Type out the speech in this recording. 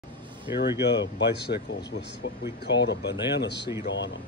Here we go, bicycles with what we called a banana seat on them.